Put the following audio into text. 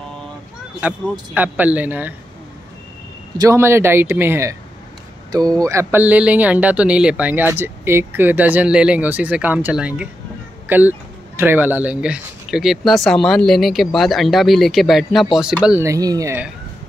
और कुछ fruits Apple लेना है जो हमारे डाइट में है, तो एप्पल ले लेंगे, अंडा तो नहीं ले पाएंगे आज, एक दर्जन ले लेंगे, उसी से काम चलाएंगे। कल ट्रे वाला लेंगे, क्योंकि इतना सामान लेने के बाद अंडा भी लेके बैठना पॉसिबल नहीं है।